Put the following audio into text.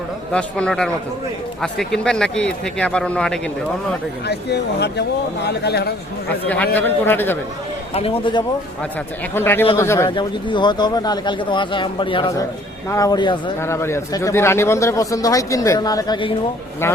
10-15টার মতো। আজকে কিনবেন নাকি থেকে আবার অন্য হাটে কিনবেন? আজকে হাট যাবো, নাহলে কালে হাট। আজকে হাট যাবেন, কোন হাটে যাবেন? কালীর মধ্যে যাবো। আচ্ছা আচ্ছা, এখন রানীবন্দর যাবেন? যাবো যদি হয়তো হবে, নাহলে কালকে তো আছে আমবাড়ি হাট আছে, নাড়াবাড়ি আছে। নাড়াবাড়ি আছে। যদি রানীবন্দরে পছন্দ হয় কিনবেন, নাহলে কালকে কিনবো। না।